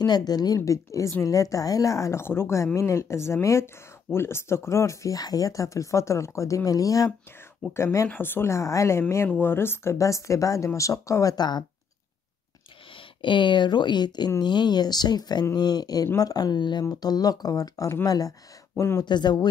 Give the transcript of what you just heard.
هنا دليل بإذن الله تعالى على خروجها من الأزمات والاستقرار في حياتها في الفترة القادمة ليها، وكمان حصولها على مال ورزق بس بعد مشقة وتعب. رؤية إن هي شايفة إن المرأة المطلقة والأرملة والمتزوجة.